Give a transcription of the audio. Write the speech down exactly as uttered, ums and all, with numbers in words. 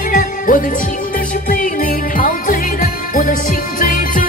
的，我的情都是被你陶醉的，我的心醉醉。